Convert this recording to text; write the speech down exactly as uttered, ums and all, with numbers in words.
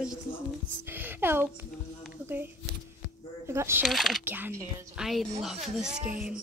Help. Okay. I got sheriff again. I love this game.